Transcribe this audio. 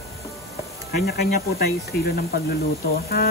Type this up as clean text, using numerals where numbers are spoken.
Kanya-kanya po tayo estilo ng pagluluto, ha?